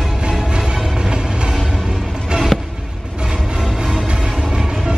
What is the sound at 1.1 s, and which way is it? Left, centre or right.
Train, right.